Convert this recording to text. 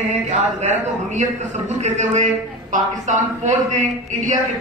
हैं कि आज गैरत और हमीयत का सबूत देते हुए पाकिस्तान फौज ने इंडिया के।